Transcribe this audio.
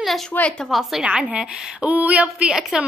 لنا شوية تفاصيل عنها، ويب في أكثر.